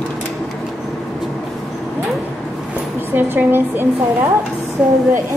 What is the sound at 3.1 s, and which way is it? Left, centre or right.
Speech, right.